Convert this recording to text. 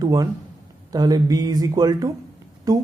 To 1, তাহলে b is equal to 2।